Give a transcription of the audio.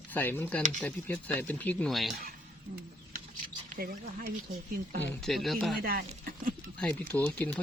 ใส่เหมือนกันแต่พี่เพชรใส่เป็นพริกหน่วย เสร็จแล้วก็ให้พี่โถกินไป เสร็จแล้วก็ กินไม่ได้ ให้พี่โถกินเพราะ